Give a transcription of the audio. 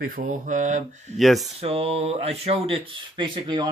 before. Yes. So I showed it basically on